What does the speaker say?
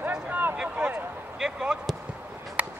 Nie wchodź, nie wchodź!